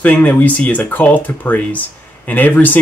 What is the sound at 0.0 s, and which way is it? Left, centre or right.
Speech, left.